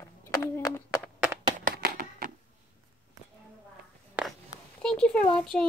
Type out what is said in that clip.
To my room. Thank you for watching.